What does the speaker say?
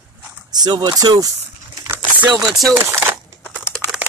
Silver tooth. Silver tooth.